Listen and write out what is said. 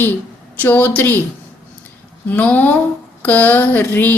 Chaudhary, नौकरी।